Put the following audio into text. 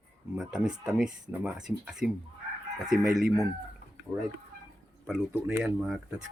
Matamis-tamis na maasim-asim. Kasi may lemon. Alright. Paluto na yan, mga katats.